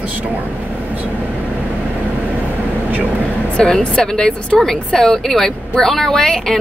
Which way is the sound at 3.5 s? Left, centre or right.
Centre.